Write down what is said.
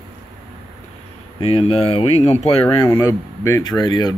And we ain't gonna play around with no bench radio.